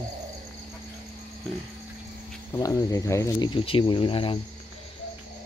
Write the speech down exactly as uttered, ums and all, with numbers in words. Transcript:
Các bạn có thể thấy là những chú chim của chúng ta đang.